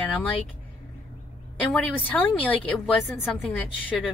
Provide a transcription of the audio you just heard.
And I'm like, and what he was telling me, like, it wasn't something that should have